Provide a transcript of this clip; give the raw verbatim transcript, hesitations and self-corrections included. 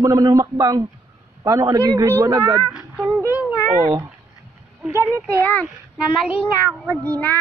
Mo naman humakbang. Paano ka naging grade one agad? Hindi nga. Oo. Ganito yan. Namali nga ako kagina.